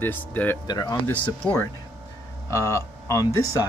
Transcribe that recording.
That are on this support on this side.